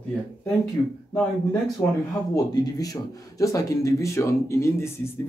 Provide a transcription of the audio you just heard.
There. Thank you. Now in the next one, we have what? The division. Just like in division, in indices,